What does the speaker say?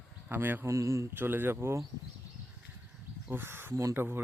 আমি এখন চলে যাব। উফ, মনটা ভরে।